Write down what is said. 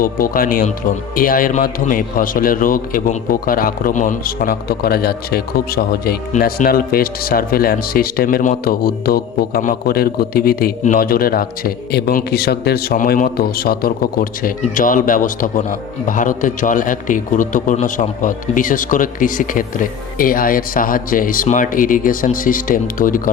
ও পোকা নিয়ন্ত্রণ। এআই এর মাধ্যমে ফসলের রোগ এবং পোকার আক্রমণ শনাক্ত করা যাচ্ছে খুব সহজেই। National paste surveillance সিস্টেমের মতো উদ্যোগ পোকামাকড়ের গতিবিধি নজরে রাখছে এবং কৃষকদের সময় মতো সতর্ক করছে। জল ব্যবস্থাপনা। ভারতে জল একটি গুরুত্বপূর্ণ সম্পদ, বিশেষ করে কৃষিক্ষেত্রে। এআই এর সাহায্যে smart irrigation system তৈরি করা।